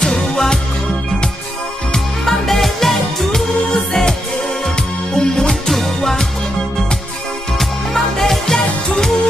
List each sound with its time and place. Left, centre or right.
0.0 s music: centre
2.2 s music: centre
5.7 s music: centre
7.5 s music: centre